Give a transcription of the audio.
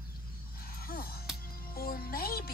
Huh. Or maybe.